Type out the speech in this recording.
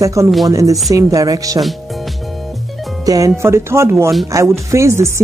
Second one in the same direction. Then for the third one, I would face the